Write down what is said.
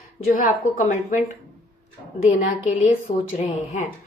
जो है आपको कमिटमेंट देना के लिए सोच रहे हैं।